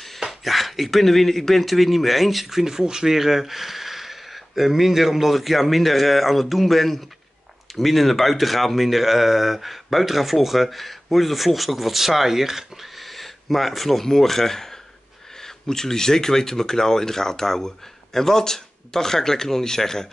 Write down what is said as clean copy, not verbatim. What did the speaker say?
Ja, ik ben het er weer niet mee eens. Ik vind de vlogs weer minder, omdat ik ja, minder aan het doen ben. Minder naar buiten ga, minder buiten ga vloggen. Worden de vlogs ook wat saaier. Maar vanaf morgen moeten jullie zeker weten mijn kanaal in de gaten houden. En wat? Dat ga ik lekker nog niet zeggen.